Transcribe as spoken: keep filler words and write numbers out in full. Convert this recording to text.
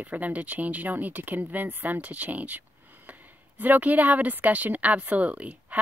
For them to change. You don't need to convince them to change. Is it okay to have a discussion? Absolutely.